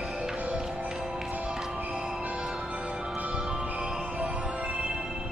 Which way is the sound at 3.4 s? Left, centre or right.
Centre.